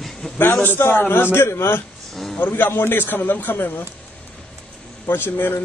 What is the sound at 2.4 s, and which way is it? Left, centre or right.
Speech, left.